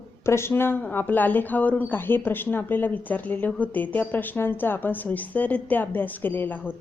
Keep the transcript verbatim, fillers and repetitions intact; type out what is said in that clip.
प्रश्न आपला आलेखावरून काही प्रश्न आपल्याला विचारलेले होते, त्या प्रश्नांचा आपण सविस्तररित्या अभ्यास केलेला होता.